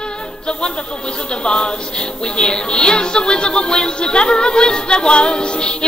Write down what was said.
The wonderful Wizard of Oz. We hear he is a whiz of a whiz, if ever a whiz there was.